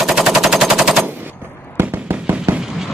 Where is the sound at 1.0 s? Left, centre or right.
Right.